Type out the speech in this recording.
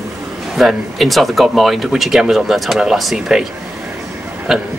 Then Inside the Godmind, which again was on the Time Never Lasts EP, and